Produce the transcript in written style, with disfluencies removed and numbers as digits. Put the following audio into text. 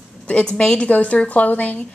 It's made to go through clothing.